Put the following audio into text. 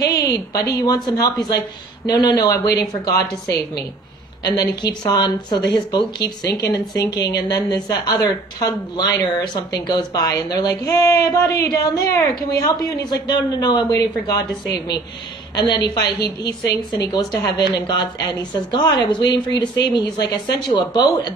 Hey, buddy, you want some help? He's like, no, no, no, I'm waiting for God to save me. And then he keeps on, so that his boat keeps sinking and sinking. And then this other tug liner or something goes by, and they're like, hey, buddy, down there, can we help you? And he's like, no, no, no, I'm waiting for God to save me. And then he sinks and he goes to heaven, and he says, God, I was waiting for you to save me. He's like, I sent you a boat.